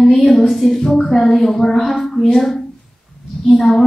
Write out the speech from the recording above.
We roasted pork belly over a hot grill in our